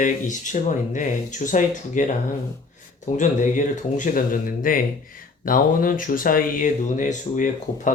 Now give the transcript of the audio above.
127번인데 주사위 두 개랑 동전 4개를 동시에 던졌는데 나오는 주사위의 눈의 수에 곱하기.